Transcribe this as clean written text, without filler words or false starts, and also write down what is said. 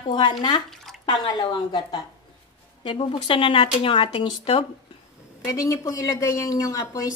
Kuha na pangalawang gata. Then, bubuksan na natin yung ating stove. Pwede niyo pong ilagay yung inyong apoy.